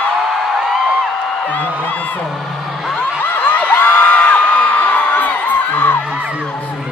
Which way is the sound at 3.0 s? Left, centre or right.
Left.